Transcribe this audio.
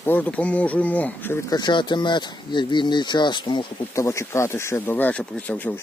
Скоро допоможу йому ще відкачати мед, є вільний час, тому що тут треба чекати ще до вечора, поки це все.